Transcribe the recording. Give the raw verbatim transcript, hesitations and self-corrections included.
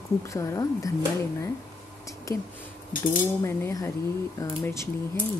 खूब सारा धनिया लेना है, ठीक है। दो मैंने हरी मिर्च ली है।